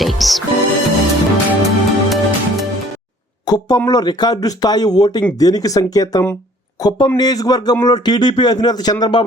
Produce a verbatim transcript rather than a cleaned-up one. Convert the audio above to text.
Days. కుప్పంలో record స్థాయి voting దేనికి సంకేతం? కుప్పం నియోజకవర్గంలో టీడీపీ అధినేత చంద్రబాబు.